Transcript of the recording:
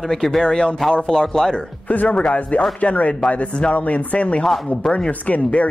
To make your very own powerful arc lighter. Please remember guys, the arc generated by this is not only insanely hot and will burn your skin very